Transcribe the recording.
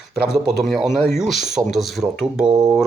Prawdopodobnie one już są do zwrotu, bo